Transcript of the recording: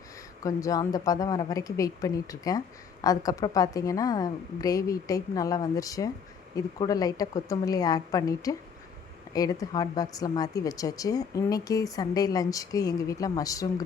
கொஞ்சம் அந்த பதம் வர வரைக்கும் வெயிட் பண்ணிகிட்ருக்கேன். அதுக்கப்புறம் பார்த்திங்கன்னா கிரேவி டைப் நல்லா வந்துருச்சு. இது கூட லைட்டாக கொத்தமல்லி ஆட் பண்ணிவிட்டு எடுத்து ஹாட் பாக்ஸில் மாற்றி வச்சாச்சு. இன்றைக்கி சண்டே லஞ்சுக்கு எங்கள் வீட்டில் மஷ்ரூம்.